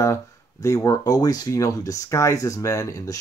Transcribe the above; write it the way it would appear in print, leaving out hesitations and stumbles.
They were always female who disguised as men in the